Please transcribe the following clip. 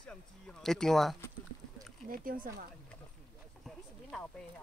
你丢啊？你在丢什么？